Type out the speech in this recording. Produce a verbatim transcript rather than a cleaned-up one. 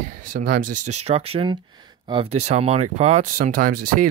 Sometimes it's destruction of disharmonic parts, sometimes it's healing.